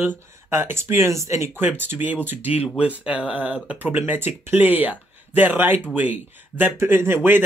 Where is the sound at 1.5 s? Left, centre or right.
Right.